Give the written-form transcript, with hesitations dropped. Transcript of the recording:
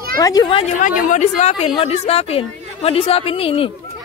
Maju, maju, maju, mau disuapin, mau disuapin, mau disuapin nih, nih.